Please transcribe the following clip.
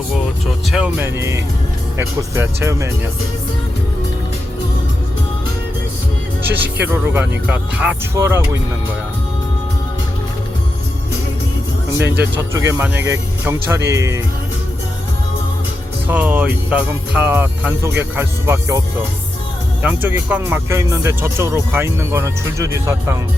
그리고 저 chairman이 에코스야, chairman이야. 70km로 가니까 다 추월하고 있는 거야. 근데 이제 저쪽에 만약에 경찰이 서 있다 그럼 다 단속에 갈 수밖에 없어. 양쪽이 꽉 막혀 있는데 저쪽으로 가 있는 거는 줄줄이 사탕.